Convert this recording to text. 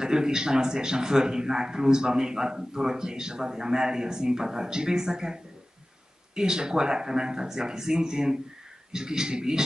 Ők is nagyon szívesen fölhívnák pluszban még a Dorottya és az Adél mellé a színpadra a csibészeket, és a Kollár Klement Laci, aki szintén, és a Kis Tibi is.